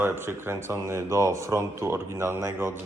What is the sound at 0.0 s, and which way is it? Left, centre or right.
Speech, right.